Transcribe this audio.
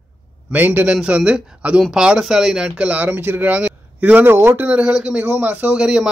Maintenance வந்து அதுவும் பாடசாலை நாட்கள் ஆரம்பிச்சிருக்கிறாங்க. இது வந்து ஓட்டுநர்களுக்கு மிகவும் அசௌகரியமான.